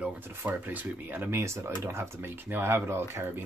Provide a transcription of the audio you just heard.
Over to the fireplace with me, and it means that I don't have to make. Now I have it all Carabiner.